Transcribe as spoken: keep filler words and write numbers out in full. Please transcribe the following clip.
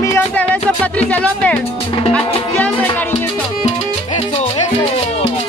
Millón de besos, Patricia López. Aquí siempre, cariñito. Eso, eso.